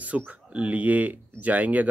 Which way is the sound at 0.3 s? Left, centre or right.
Right.